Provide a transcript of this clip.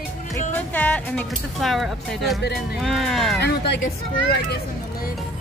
They put that and they put the flower upside down. Flip it in there. Wow. And with like a screw, I guess, on the lid.